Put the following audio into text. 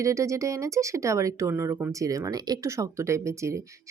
চিড়েটা যেটা এনেছে সেটা আবার একটু অন্যরকম চিড়ে, মানে একটু শক্ত টাইপের চিড়ে।